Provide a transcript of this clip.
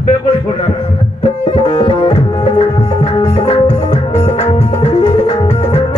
बिल्कुल छोटा।